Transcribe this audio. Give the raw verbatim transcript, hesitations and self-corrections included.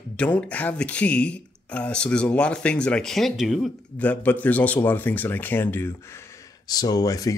Don't have the key, uh, so there's a lot of things that I can't do, that, but there's also a lot of things that I can do. So I figured.